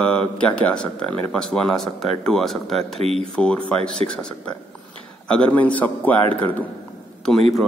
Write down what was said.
क्या क्या आ सकता है? मेरे पास 1 आ सकता है, 2 आ सकता है, 3, 4, 5, 6 आ सकता है। अगर मैं इन सबको ऐड कर दूं तो मेरी।